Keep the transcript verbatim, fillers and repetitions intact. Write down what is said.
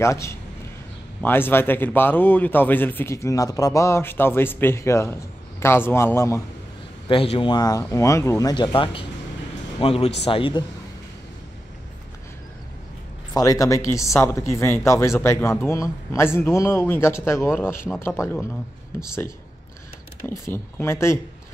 Engate. Mas vai ter aquele barulho, talvez ele fique inclinado para baixo, talvez perca, caso uma lama perde uma, um ângulo, né, de ataque, um ângulo de saída. Falei também que sábado que vem talvez eu pegue uma duna, mas em duna o engate até agora acho que não atrapalhou, não, não sei. Enfim, comenta aí.